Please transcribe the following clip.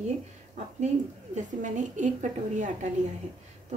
ये आपने जैसे मैंने एक कटोरी आटा लिया है तो।